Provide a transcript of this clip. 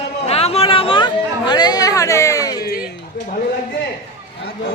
Ram Ram Hare Hare. ভালো লাগছে?